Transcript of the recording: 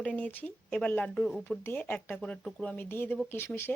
করে নিয়েছি। এবার লাড্ডুর উপর দিয়ে একটা করে টুকরো আমি দিয়ে দেবো কিশমিশের।